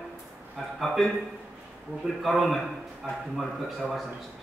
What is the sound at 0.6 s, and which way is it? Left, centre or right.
Speech, centre.